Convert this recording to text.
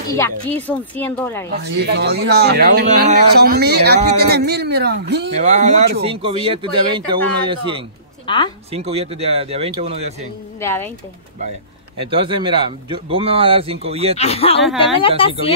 Y aquí son $100. Ay, no, hija. Mira, son 1000, aquí tenés 1000, mira. Me vas a dar 5 billetes de 20 a uno de 100. ¿Ah? 5 billetes de 20 a uno de 100. De a 20. Vaya. Entonces, mira, vos me vas a dar 5 billetes. Usted me la está